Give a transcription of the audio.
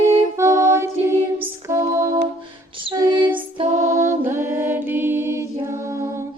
Фатімська, чиста лелія.